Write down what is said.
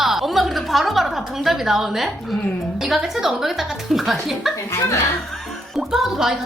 엄마 그래도 바로바로 다 정답이 나오네? 이거 아까 채도 엉덩이 닦았던 거 아니야? 괜찮아. 오빠가 더 많이.